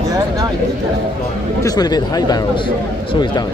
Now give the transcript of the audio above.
Just went a bit of hay barrels. That's all he's done.